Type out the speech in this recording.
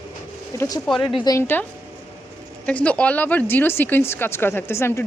এটা হচ্ছে পরের ডিজাইনটা। এটা কিন্তু all over zero sequence কাজ করা থাকতেছে। আমি একটু